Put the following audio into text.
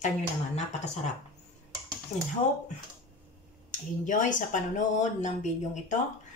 Nyo naman, napakasarap. And hope enjoy sa panonood ng video ito.